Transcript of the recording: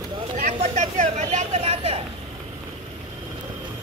లేకపోతే టచ్ చేయాలి, మళ్ళీ.